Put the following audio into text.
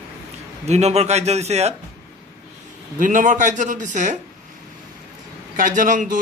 2 number কাৰ্য দিছে ইয়াত। 2 নম্বৰ কাৰ্যটো দিছে কাৰ্য নং 2।